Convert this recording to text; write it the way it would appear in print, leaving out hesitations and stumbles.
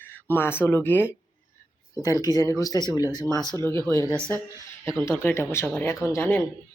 মাছ হলো গিয়ে দেন কি জানি খুঁজতেছি বলে গেছে, মাছ হলো গিয়ে হয়ে গেছে। এখন তরকারিটা বসাবার। এখন জানেন।